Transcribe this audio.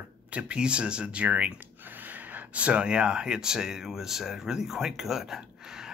to pieces during. So yeah, it was really quite good.